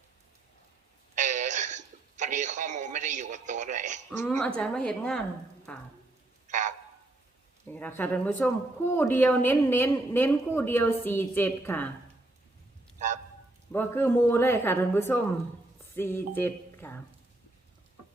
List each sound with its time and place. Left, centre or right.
1.1 s a sound: right
4.2 s a woman's voice: centre
6.5 s frog: right
7.7 s a woman's voice: centre
13.7 s a woman's voice: centre